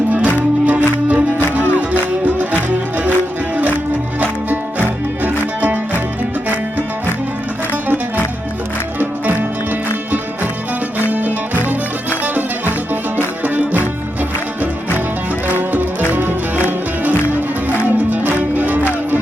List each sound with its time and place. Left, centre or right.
0.6 s music: right
4.2 s music: right
9.0 s music: right
12.2 s music: right
15.4 s music: right